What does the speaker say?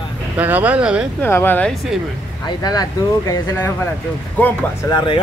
La gabala, ¿ves? La gabala, ahí sí, güey. Ahí está la tuca, yo se la dejo para la tuca. Compa, se la regalo.